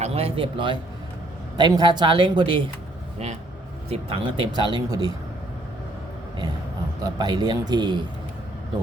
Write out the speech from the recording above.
ถังไว้เรียบร้อย เต็มคาซาเล้งพอดีนะ10 ถังเต็มซาเล้งพอดี เนี่ยก็ไปเลี้ยงที่